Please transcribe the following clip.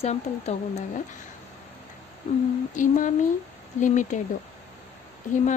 Example ತೊಗೊಂಡಾಗ Emami limited.